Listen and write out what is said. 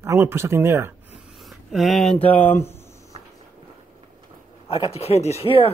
I'm going to put something there. And I got the candies here.